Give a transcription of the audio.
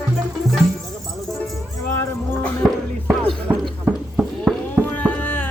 এবার মোনালিসা চলে আসবে সামনে।